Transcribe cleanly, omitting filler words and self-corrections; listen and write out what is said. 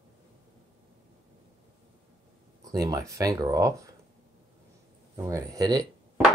Clean my finger off. And we're going to hit it.